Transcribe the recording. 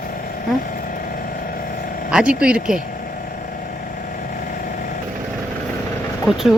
응? 아직도 이렇게 고추.